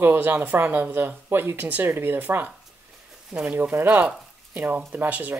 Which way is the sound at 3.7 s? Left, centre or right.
Right.